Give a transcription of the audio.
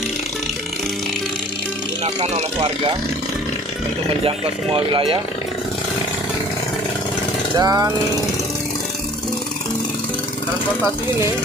Digunakan oleh warga untuk menjangkau semua wilayah. Dan transportasi ini